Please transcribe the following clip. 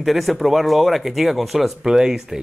Interese probarlo ahora que llega a consolas PlayStation.